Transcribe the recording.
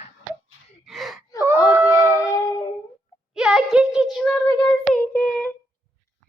Abi. Ya keşke Çınar da gelseydi.